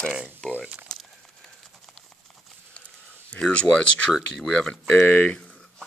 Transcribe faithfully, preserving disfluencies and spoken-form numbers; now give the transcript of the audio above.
thing, but here's why it's tricky. We have an A.